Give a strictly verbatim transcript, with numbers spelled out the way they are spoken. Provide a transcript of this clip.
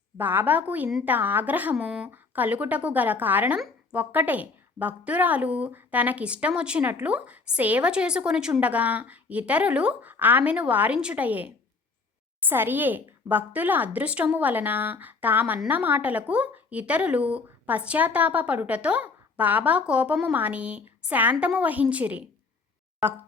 బాబాకు ఇంత ఆగ్రహము కలుగుటకు గల కారణం ఒక్కటే, భక్తురాలు తనకిష్టమొచ్చినట్లు సేవ చేసుకొనుచుండగా ఇతరులు ఆమెను వారించుటయే. సరియే, భక్తుల అదృష్టము వలన తామన్న మాటలకు ఇతరులు పశ్చాత్తాపపడుటతో బాబా కోపము మాని శాంతము వహించిరి.